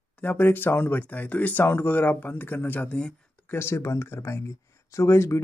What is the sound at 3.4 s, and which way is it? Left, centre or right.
Speech, left.